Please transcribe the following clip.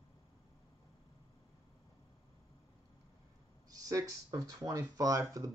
6 of 25 for the